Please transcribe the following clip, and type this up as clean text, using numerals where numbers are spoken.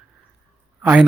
ఆయన.